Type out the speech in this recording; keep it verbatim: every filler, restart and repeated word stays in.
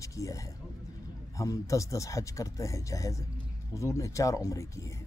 किया है, हम दस दस हज करते हैं, जायज़ है। हुजूर ने चार उम्रे किए हैं।